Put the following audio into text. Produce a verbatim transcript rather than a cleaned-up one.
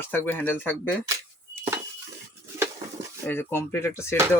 থাকবে, হ্যান্ডেল থাকবে। এই যে কমপ্লিট একটা সেট দেওয়া।